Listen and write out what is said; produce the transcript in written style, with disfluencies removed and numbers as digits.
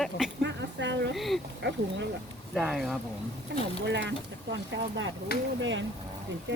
มาเอาซาวแล้วเอาถุงแล้วอะ ได้ครับผม ขนมโบราณแต่ก่อน20 บาทโอ้ได้อันถึงจะ